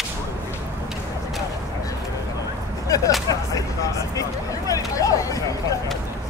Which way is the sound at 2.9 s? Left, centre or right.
Left.